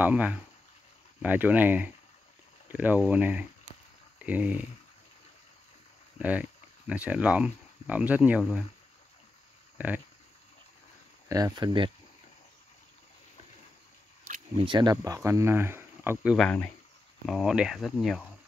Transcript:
Lõm vào. Và chỗ này, chỗ đầu này thì đấy, nó sẽ lõm, lõm rất nhiều luôn. Đấy, đây là phân biệt. Mình sẽ đập bỏ con ốc bươu vàng này, nó đẻ rất nhiều.